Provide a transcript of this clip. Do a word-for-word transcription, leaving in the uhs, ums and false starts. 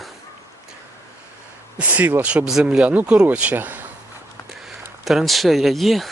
Сіла, щоб земля. Ну, коротше, траншея є.